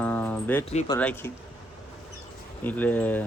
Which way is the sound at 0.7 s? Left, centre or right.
Left.